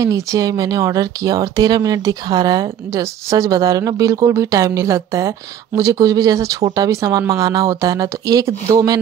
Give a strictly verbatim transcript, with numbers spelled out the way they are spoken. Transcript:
नीचे आई, मैंने ऑर्डर किया और तेरह मिनट दिखा रहा है। सच बता रही हूँ ना, बिल्कुल भी टाइम नहीं लगता है मुझे। कुछ भी जैसा छोटा भी सामान मंगाना होता है ना, तो एक दो मैं।